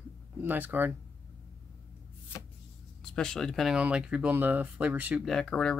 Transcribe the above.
Nice card. Especially depending on like if you're building the flavor soup deck or whatever.